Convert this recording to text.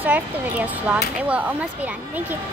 Sorry if the video's long. It will almost be done. Thank you.